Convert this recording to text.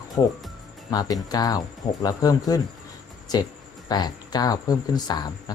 6 มาเป็น 9 6 แล้วเพิ่มขึ้น 7 8 9 เพิ่มขึ้น3นะ